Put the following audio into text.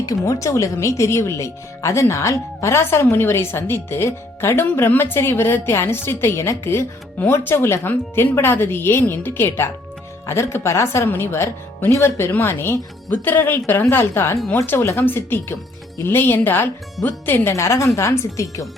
மோட்ச உலகமே தெரியவில்லை. அதனால் பராசர முனிவரை சந்தித்து கடும் பிரம்மச்சரிய விரதத்தை அனுஷ்டித்த எனக்கு மோட்ச உலகம் தென்படாதது ஏன் என்று கேட்டார். அதற்கு பராசர முனிவர், முனிவர் பெருமானே, புத்திரர்கள் பிறந்தால்தான் மோட்ச உலகம் சித்திக்கும். இல்லை என்றால் புத் என்ற நரகம்தான் சித்திக்கும்.